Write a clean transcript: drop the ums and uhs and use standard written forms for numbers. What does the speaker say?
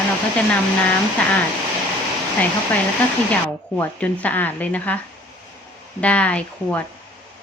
เราก็จะนำน้ำสะอาด ใส่เข้าไปแล้วก็เขย่าขวดจนสะอาดเลยนะคะ ได้ขวด